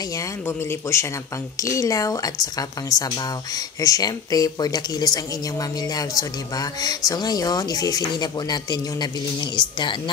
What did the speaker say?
Ayan, bumili po siya ng pangkilaw at saka pangsabaw. So, syempre, for the kilos ang inyong mami love. So, diba? So, ngayon, ififili na po natin yung nabili niyang isda.